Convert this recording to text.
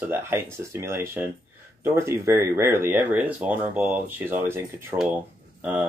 So that heightens the stimulation. Dorothy very rarely ever is vulnerable. She's always in control.